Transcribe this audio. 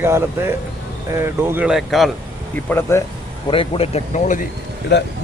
കാലത്തെ ഡോഗുകളേക്കാൾ ഇപ്പോഴത്തെ കുറേ കൂടെ ടെക്നോളജിയുടെ.